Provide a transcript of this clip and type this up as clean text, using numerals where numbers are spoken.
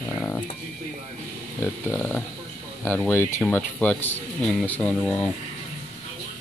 It had way too much flex in the cylinder wall.